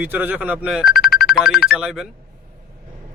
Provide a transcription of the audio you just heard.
ভিতরে যখন আপনি গাড়ি চালাইবেন।